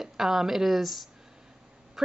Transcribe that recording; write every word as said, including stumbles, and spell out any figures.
Um, it is